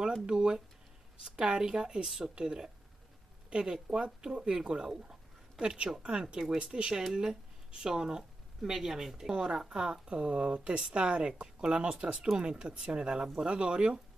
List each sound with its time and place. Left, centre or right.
0.3 s speech: right
6.9 s speech: centre